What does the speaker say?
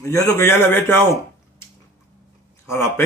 Y eso que ya le había echado jalapeño.